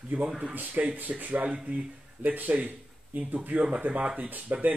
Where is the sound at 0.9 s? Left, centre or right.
Right.